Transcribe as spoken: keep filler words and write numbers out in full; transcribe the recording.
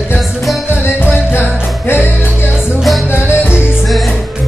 Que a su gata le cuenta, el que a su gata le dice.